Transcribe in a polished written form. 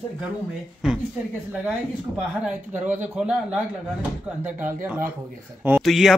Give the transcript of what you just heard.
Sir घरों में इस तरीके से लगाए, इसको बाहर आए तो दरवाजा खोला, लॉक लगाने से इसको अंदर डाल दिया, लॉक हो गया सर। तो ये।